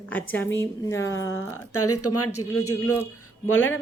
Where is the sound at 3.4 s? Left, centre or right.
Left.